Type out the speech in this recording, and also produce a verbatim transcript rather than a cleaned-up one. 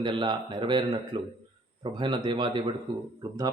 నెరవేరినట్లు ప్రభైన దేవాదేవుడికు వృద్ధా.